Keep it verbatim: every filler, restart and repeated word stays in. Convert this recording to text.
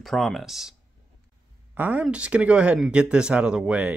Promise. I'm just gonna go ahead and get this out of the way.